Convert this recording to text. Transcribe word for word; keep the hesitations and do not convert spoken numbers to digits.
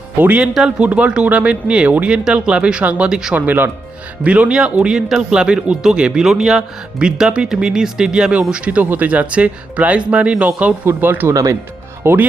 Oriental football tournament নিয়ে oriental ক্লাবের সাংবাদিক সম্মেলন। বিলোনিয়া ওরিয়েন্টাল ক্লাবের উদ্যোগে বিলোনিয়া বিদ্যাপীঠ মিনি স্টেডিয়ামে অনুষ্ঠিত হতে যাচ্ছে prize money knockout football tournament.